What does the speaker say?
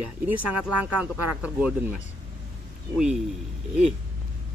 Ini sangat langka untuk karakter golden, Mas. Wih.